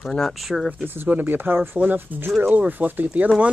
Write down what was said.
We're not sure if this is going to be a powerful enough drill or if we'll have to get the other one.